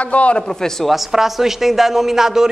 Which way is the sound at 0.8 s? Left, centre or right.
Centre.